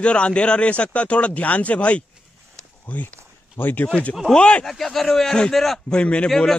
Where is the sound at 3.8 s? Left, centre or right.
Left.